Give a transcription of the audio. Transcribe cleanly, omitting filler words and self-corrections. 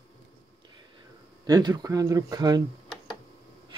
Den Drucker kein.